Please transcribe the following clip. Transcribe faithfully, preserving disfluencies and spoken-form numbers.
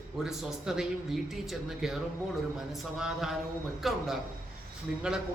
ഒരു സ്വസ്ഥതയും വീട്ടിൽ ചെന്ന് കയറുമ്പോൾ ഒരു മനസമാധാനവും ഒക്കെ ഉണ്ടാകും. നിങ്ങളെ.